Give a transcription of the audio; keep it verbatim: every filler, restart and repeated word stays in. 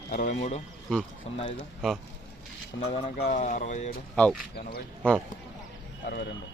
అరవై మూడు ఉమ్. సున్నా ఐదు ఆ. సున్నా వెనక అరవై ఏడు అవు. ఎనభై ఆ. అరవై రెండు.